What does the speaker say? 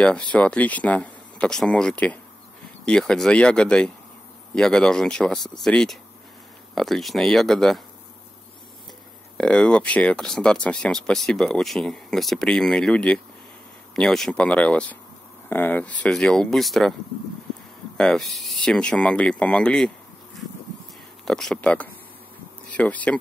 Все отлично, так что можете ехать за ягодой. Ягода уже начала зреть. Отличная ягода. И вообще, краснодарцам всем спасибо. Очень гостеприимные люди. Мне очень понравилось. Все сделал быстро. Всем, чем могли, помогли. Так что так. Все, всем.